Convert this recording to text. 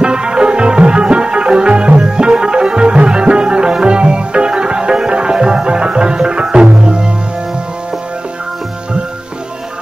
(no speech)